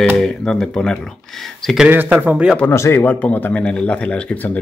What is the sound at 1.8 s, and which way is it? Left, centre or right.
Speech, right.